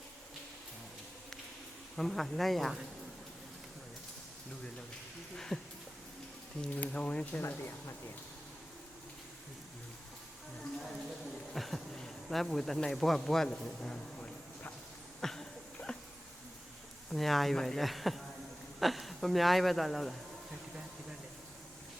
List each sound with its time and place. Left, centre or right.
2.0 s speech: centre
5.5 s speech: centre
6.7 s speech: left
7.4 s speech: left
11.5 s speech: centre
15.2 s a sound: centre
17.1 s speech: centre